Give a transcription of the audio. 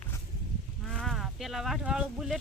હા, પેલા વાઢ વાળું બુલેટ.